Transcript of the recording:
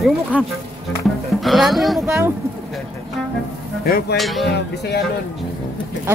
Yung mukha. Sarado yung mukha mo. Ayun po ay mga Bisayanon.